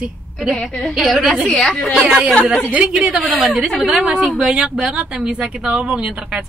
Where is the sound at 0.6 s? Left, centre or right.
Centre.